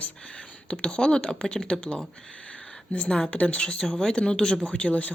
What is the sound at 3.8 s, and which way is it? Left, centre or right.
Speech, centre.